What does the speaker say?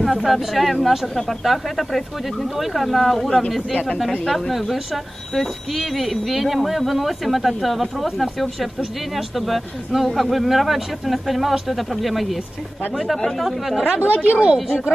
Сообщаем в наших рапортах. Это происходит не только на уровне здесь, вот на местах, но и выше. То есть в Киеве и в Вене мы выносим этот вопрос на всеобщее обсуждение, чтобы, ну, как бы мировая общественность понимала, что эта проблема есть. Мы это проталкиваем на Про блокировку.